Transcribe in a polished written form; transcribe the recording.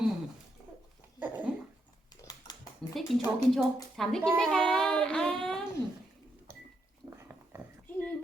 ม สิกินโชว์กินโชว์ถามสิกินไหมคะอ้าม